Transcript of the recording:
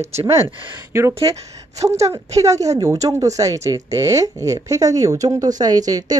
지만 이렇게 성장 패각이 한 요 정도 사이즈일 때, 예, 패각이 요 정도 사이즈일 때.